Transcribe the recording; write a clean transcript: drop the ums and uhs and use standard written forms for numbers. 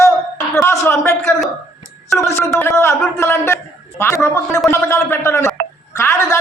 అంబేద్కర్ అభివృద్ధి అంటే ప్రభుత్వం పథకాలు పెట్టాలని కానీ.